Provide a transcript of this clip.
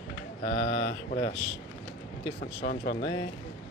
What else? Different signs one there.